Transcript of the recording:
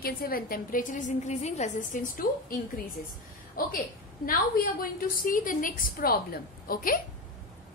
Can say when temperature is increasing, resistance too increases. Okay, now we are going to see the next problem. Okay.